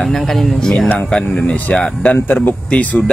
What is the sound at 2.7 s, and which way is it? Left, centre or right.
Speech, left.